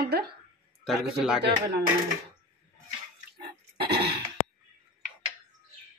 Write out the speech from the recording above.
মধ্যে তার কিছু লাগে হবে না মনে হয়।